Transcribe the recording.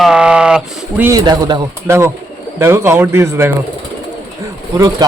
উড়ি দেখো দেখো দেখো দেখো কামড় দিয়েছে, দেখো পুরো।